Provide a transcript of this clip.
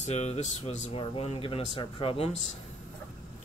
So this was our one giving us our problems.